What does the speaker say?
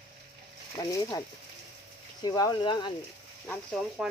บัดนี้ผัดสิเว้าเรื่องอันน้ำส้มควัน